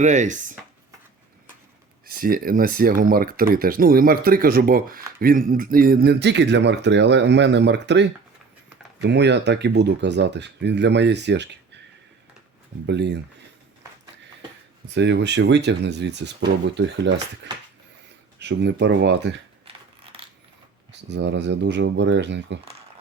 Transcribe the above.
Рейс. На Sega Mark 3 теж. Ну, і Mark 3 кажу, бо він і не тільки для Mark 3, але в мене Mark 3. Тому я так і буду казати. Він для моєї сєшки. Блін. Це його ще витягне звідси, спробуй той хлястик, щоб не порвати. Зараз я дуже обережненько.